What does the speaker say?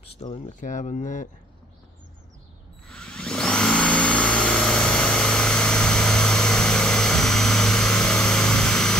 Still in the carbon there.